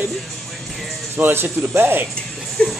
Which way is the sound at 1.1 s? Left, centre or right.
Right.